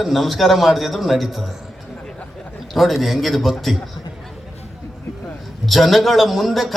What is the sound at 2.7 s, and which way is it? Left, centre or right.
A man's voice, centre.